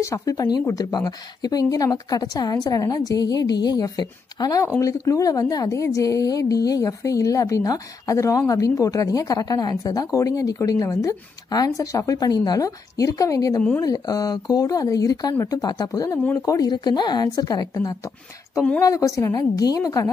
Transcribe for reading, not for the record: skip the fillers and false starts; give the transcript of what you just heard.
Shuffle பண்ணியும் கொடுத்துருப்பாங்க. இப்போ இங்கே நமக்கு கிடைச்ச ஆன்சர் என்னன்னா JADAFA. ஆனால் உங்களுக்கு க்ளூவில் வந்து அதே JADAFA இல்லை அப்படின்னா அது ராங் அப்படின்னு போட்டுறாதீங்க. கரெக்டான ஆன்சர் தான். கோடிங் அண்ட் டிகோடிங்கில் வந்து ஆன்சர் ஷஃபிள் பண்ணியிருந்தாலும் இருக்க வேண்டிய அந்த 3 கோடும் அதில் இருக்கான்னு மட்டும் பார்த்தா போதும். அந்த 3 கோடு இருக்குன்னா ஆன்சர் கரெக்டுன்னு அர்த்தம். இப்போ மூணாவது கொஸ்டின் என்ன, கேமுக்கான